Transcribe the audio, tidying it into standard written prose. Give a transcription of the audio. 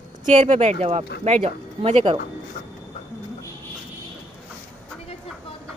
Chair पे बैठ जाओ, आप बैठ जाओ, मजे करो।